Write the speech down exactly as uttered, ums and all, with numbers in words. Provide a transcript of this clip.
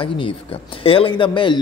Magnífica. Ela ainda melhor.